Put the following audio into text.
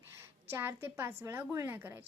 4 ते 5 वेळा गुळण्या करायच्या.